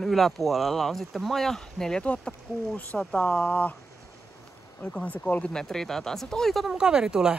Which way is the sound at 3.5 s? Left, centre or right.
Left.